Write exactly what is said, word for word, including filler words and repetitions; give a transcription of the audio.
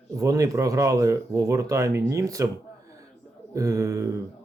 Вони програли в овертаймі німцям. Е,